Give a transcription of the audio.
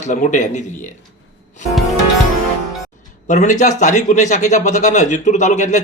लंगोटे यांनी दिली आहे. परभणीच्या स्थानिक गुन्हे शाखेच्या पथकानं जिंतूर तालुक्यातल्या.